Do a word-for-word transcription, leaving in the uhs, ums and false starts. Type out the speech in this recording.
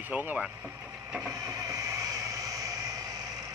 Xuống các bạn.